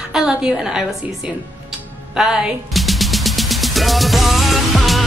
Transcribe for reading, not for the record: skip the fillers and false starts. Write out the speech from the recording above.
I love you, and I will see you soon. Bye.